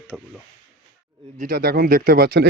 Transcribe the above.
যেটা দেখুন দেখতে পাচ্ছেন।